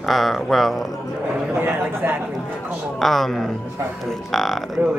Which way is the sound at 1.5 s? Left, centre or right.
Right.